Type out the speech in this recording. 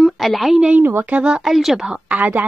العينين وكذا الجبهة. عاد.